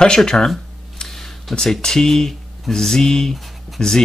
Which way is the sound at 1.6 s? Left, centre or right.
Centre.